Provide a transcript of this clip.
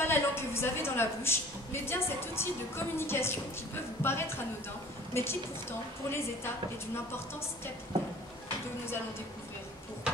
Pas la langue que vous avez dans la bouche, mais bien cet outil de communication qui peut vous paraître anodin, mais qui pourtant, pour les États, est d'une importance capitale. Donc nous allons découvrir pourquoi.